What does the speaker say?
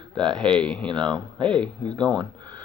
That, hey, you know, hey, he's going.